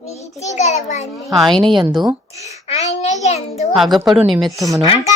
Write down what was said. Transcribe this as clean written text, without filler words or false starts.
ఆయన యందు అగపడు నిమిత్తమును.